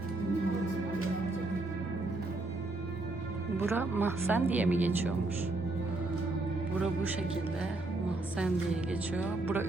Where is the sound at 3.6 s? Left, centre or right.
Centre.